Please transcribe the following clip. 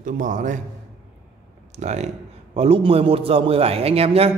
Tôi mở đây. Đấy, vào lúc 11 giờ 17 anh em nhé.